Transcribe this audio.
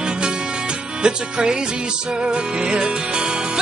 It's a crazy circuit.